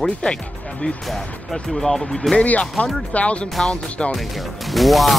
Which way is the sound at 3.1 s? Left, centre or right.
Left.